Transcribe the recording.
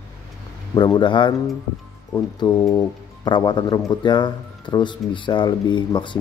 Mudah-mudahan untuk perawatan rumputnya terus bisa lebih maksimal.